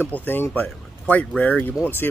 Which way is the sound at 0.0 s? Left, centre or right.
Left.